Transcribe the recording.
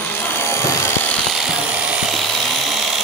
(no speech)